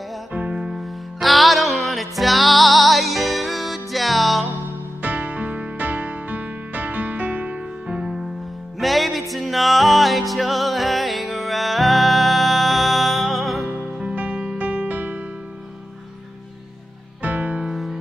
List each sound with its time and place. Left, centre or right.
0.3 s music: right
0.7 s music: centre
5.0 s music: right
7.9 s music: centre
8.7 s music: centre
14.1 s music: right
14.6 s music: right
17.2 s music: right